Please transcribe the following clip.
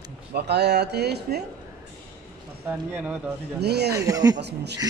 बकाया आती है इसमें? पता नहीं है ना, तो नहीं है, बस मुश्किल।